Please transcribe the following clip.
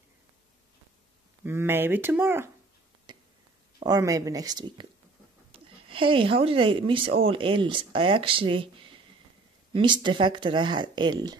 Maybe tomorrow. Or maybe next week. Hey, how did I miss all L's? I actually missed the fact that I had L.